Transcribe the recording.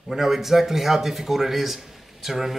We know exactly how difficult it is to remove.